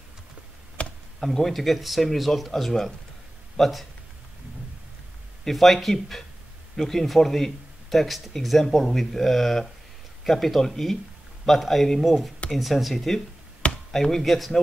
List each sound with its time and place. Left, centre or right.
0.8 s chop: left
1.2 s speech: centre
5.4 s speech: centre